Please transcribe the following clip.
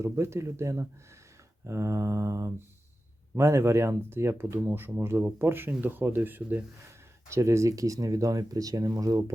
Зробити людина. У мене варіант, я подумав, що, можливо, поршень доходив сюди через якісь невідомі причини, можливо,